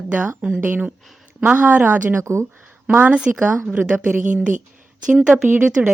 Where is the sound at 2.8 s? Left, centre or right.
Right.